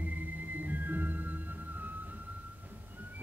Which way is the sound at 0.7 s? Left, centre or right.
Right.